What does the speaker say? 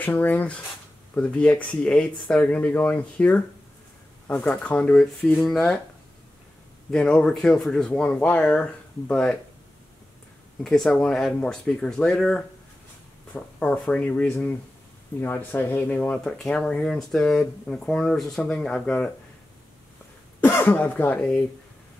Rings for the VXC8s that are going to be going here. I've got conduit feeding that. Again, overkill for just one wire, but in case I want to add more speakers later, or for any reason, you know, I decide, hey, maybe I want to put a camera here instead in the corners or something. I've got a